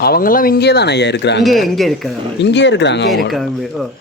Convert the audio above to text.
அவங்கெல்லாம் இங்கே தான் ஐயா இருக்கிறாங்க. இங்கே இருக்கிறாங்க. இங்கே இருக்கிறாங்க. இங்கே இருக்கிறாங்க. ஓ.